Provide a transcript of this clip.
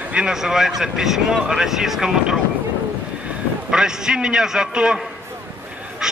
Він називається «Письмо российскому другу». Прости меня за то,